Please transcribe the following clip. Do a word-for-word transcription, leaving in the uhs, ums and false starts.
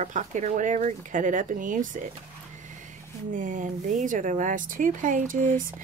A pocket or whatever, you can cut it up and use it. And then these are the last two pages.